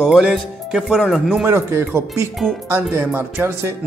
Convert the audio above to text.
Goles, que fueron los números que dejó Piscu antes de marcharse.